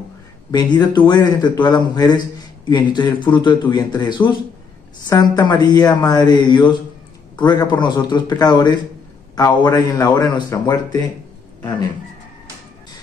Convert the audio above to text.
Bendita tú eres entre todas las mujeres, y bendito es el fruto de tu vientre Jesús. Santa María, Madre de Dios, ruega por nosotros pecadores, ahora y en la hora de nuestra muerte. Amén.